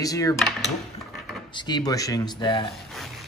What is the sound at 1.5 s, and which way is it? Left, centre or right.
Speech, centre.